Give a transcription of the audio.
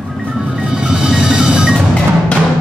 (no speech)